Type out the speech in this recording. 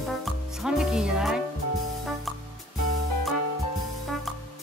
3匹いいんじゃない？